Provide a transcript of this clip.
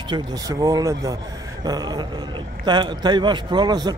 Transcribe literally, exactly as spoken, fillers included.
Da se vole, da taj, taj vaš prolazak.